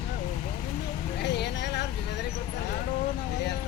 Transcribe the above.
ಏನಾಗಲ್ಲ, ಅವ್ರು ಜಿಮ್ಮೆದಾರಿ ಕೊಡ್ತಾರೆ.